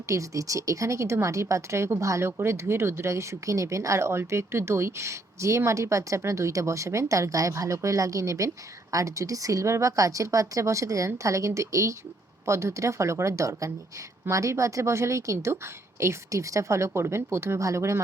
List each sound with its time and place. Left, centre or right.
0.1 s a woman's voice: right